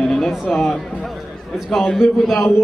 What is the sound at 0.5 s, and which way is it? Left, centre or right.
A man's voice, centre.